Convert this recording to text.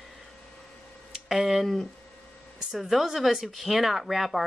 And so those of us who cannot wrap our